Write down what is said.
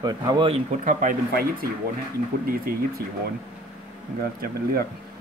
เปิด power input เข้าไปเป็นไฟ 24 โวลต์ฮะ input DC 24 โวลต์ มันก็จะเป็นเลือก